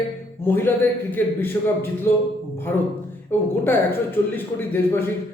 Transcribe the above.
মহিলাদের ক্রিকেট বিশ্বকাপ জিতল ভারত এবং গোটা 140 কোটি দেশবাসীর।